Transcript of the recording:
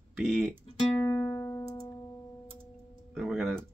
B. Then we're going to